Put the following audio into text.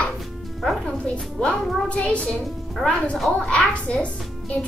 Earth completes one rotation around its own axis in